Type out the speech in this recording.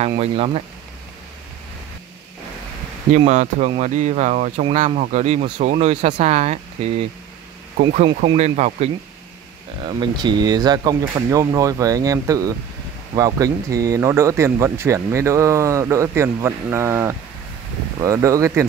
Hàng mình lắm đấy. Nhưng mà thường mà đi vào trong Nam hoặc là đi một số nơi xa xa ấy, thì cũng không nên vào kính. Mình chỉ gia công cho phần nhôm thôi, và anh em tự vào kính thì nó đỡ tiền vận chuyển, mới đỡ tiền vận, đỡ cái tiền.